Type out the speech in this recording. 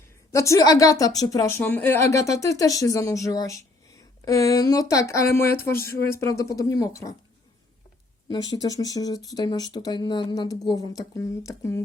Znaczy Agata, przepraszam. Agata, ty też się zanurzyłaś. No tak, ale moja twarz jest prawdopodobnie mokra. No jeśli też myślę, że tutaj masz tutaj nad głową taką.